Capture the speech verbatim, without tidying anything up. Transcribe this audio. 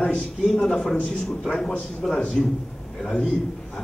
Na esquina da Francisco Trein com Assis Brasil, era ali, né?